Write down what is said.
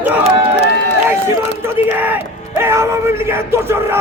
এই সীমান্ত দিকে এই আওয়ামী লীগের দোসররা।